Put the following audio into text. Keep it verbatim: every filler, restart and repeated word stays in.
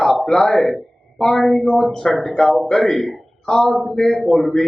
કાફલાએ પાણીનો છંટકાવ કરી આગને ઓલવી.